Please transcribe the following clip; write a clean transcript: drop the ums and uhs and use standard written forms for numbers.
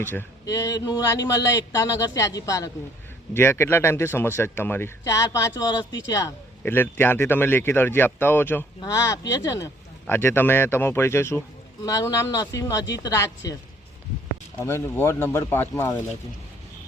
છે? એ નુરાની મલ્લા, એકતાનગર, શ્યાજી પાર્કની. જ્યાં કેટલા ટાઈમથી સમસ્યા છે તમારી? 4-5 વર્ષથી છે આ. એટલે ત્યાંથી તમે લેખિત અરજી આપતા હો છો? હા, આપીએ છે ને. આજે તમે તમારો પરિચય શું? મારું નામ નસીમ અજીત રાજ છે. અમે વોર્ડ નંબર 5માં આવેલા છે.